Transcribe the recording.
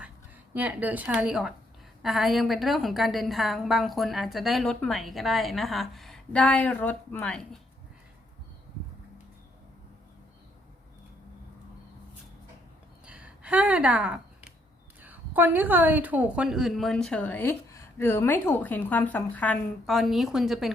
เนี่ย The Chariot นะคะยังเป็นเรื่องของการเดินทางบางคนอาจจะได้รถใหม่ก็ได้นะคะ ได้รถใหม่ ห้าดาบ คนที่เคยถูกคนอื่นเมินเฉย หรือไม่ถูกเห็นความสำคัญ ตอนนี้คุณจะเป็น